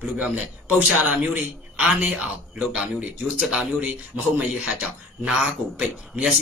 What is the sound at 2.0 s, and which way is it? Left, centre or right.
Speech, right.